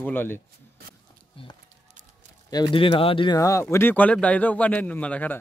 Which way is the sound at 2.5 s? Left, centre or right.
Centre.